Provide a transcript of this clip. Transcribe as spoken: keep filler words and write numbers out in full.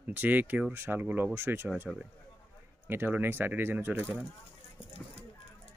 যে কেউর শালগুলো অবশ্যই চয়েস হবে। এটা হলো নেক্সট আরেকটা ডিজাইনে চলে গেলাম।